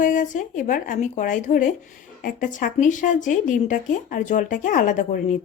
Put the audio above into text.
হয়ে গেছে। এবার আমি কড়াই ধরে একটা ছাঁকনির সাহায্যে ডিমটাকে আর জলটাকে আলাদা করে নিচ্ছি।